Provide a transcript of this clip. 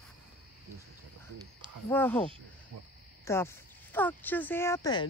This looks like a big pile of Whoa. shit. What? The fuck just happened?